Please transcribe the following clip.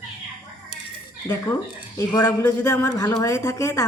দেখো, এই বড়াগুলো যদি আমার ভালো হয়ে থাকে।